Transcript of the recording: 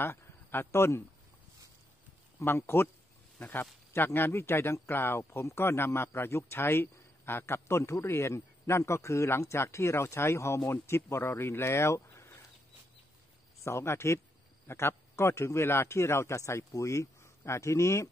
ต้น มังคุดนะครับจากงานวิจัยดังกล่าวผมก็นำมาประยุกต์ใช้ กับต้นทุเรียนนั่นก็คือหลังจากที่เราใช้ฮอร์โมนจิบเบอเรลลินแล้ว2 อาทิตย์นะครับก็ถึงเวลาที่เราจะใส่ปุ๋ย ทีนี้